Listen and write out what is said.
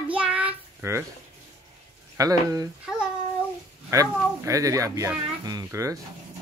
Abias. Terus? Halo. Halo. Ayah jadi Abias. Terus?